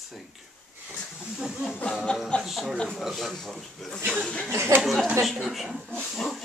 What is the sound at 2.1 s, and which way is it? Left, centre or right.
Speech, left.